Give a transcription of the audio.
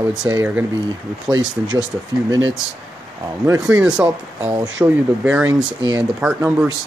I would say are going to be replaced in just a few minutes. I'm going to clean this up. I'll show you the bearings and the part numbers.